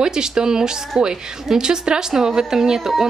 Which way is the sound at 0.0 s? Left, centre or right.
Centre.